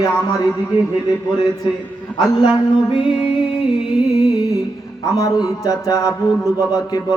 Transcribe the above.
আমার এদিকে হেলে পড়েছে। আল্লাহর নবী আমার ওই চাচা আবু লুবাবাকে।